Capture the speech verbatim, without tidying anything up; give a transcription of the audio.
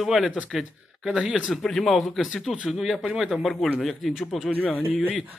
Так сказать, когда Ельцин принимал эту конституцию, ну, я понимаю, там Марголина, я к ней ничего плохого не имею, она не юрист.